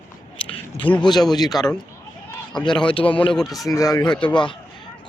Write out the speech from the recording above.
ভুল বোঝাবুঝির কারণ। আপনারা হয়তোবা মনে করতেছেন যে আমি হয়তোবা।